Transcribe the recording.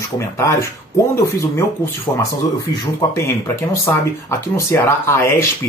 Comentários. Quando eu fiz o meu curso de formação, eu fiz junto com a PM. Para quem não sabe, aqui no Ceará, a ESP